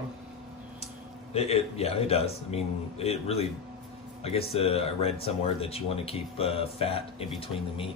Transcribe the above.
Yeah, it does. I mean, it really, I guess I read somewhere that you want to keep fat in between the meat.